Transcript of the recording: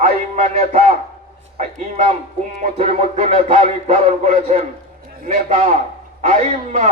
আইম্মা নেতা, ইমাম উম্মতের মধ্যে নেতা নির্ধারণ করেছেন। নেতা আইম্মা।